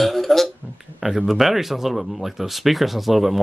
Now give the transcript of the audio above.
Okay, the battery sounds a little bit like the speaker sounds a little bit more.